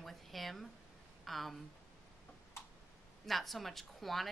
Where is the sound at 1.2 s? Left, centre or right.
Centre.